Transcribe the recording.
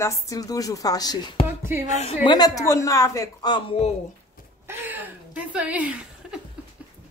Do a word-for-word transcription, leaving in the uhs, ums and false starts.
Still toujou fache. Ok, m ap jere Mwen met twòn nan avèk anmwo. Mezanmi.